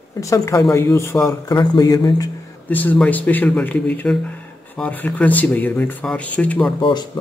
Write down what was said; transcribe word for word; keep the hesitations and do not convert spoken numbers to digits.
And sometime I use for current measurement. This is my special multimeter for frequency measurement for switch mode power supply.